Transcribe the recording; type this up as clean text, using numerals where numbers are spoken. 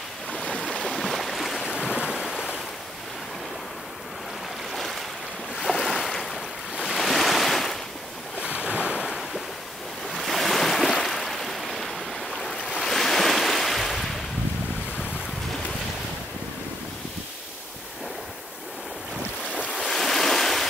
(no speech)